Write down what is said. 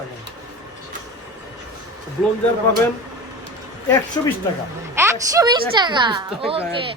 ব্লঞ্জার পাবেন 120 টাকা। 120 টাকা। ওকে।